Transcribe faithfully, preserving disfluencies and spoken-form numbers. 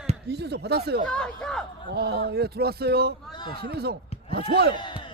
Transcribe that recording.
이준석 받았어요. 아, 예, 들어왔어요. 자, 신혜성. 아, 좋아요.